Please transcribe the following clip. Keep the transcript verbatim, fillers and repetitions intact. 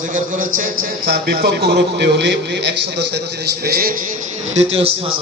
অধিকার করেছে। তার বিপক্ষ গ্রুপ টিউলিপ একশত তেত্রিশ পেয়ে দ্বিতীয় স্থান।